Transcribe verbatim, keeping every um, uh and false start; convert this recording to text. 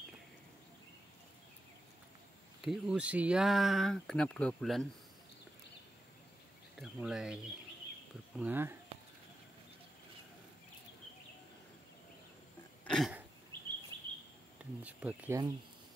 Di usia genap dua bulan sudah mulai berbunga dan sebagian.